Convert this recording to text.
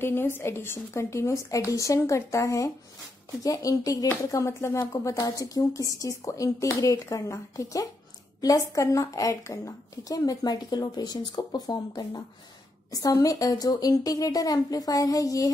Continuous addition, continuous addition करता है, ठीक है। इंटीग्रेटर का मतलब मैं आपको बता चुकी हूँ, किसी चीज को इंटीग्रेट करना, ठीक है, प्लस करना, ऐड करना, ठीक है, मैथमेटिकल ऑपरेशंस को परफॉर्म करना। समय जो इंटीग्रेटर एम्पलीफायर है ये।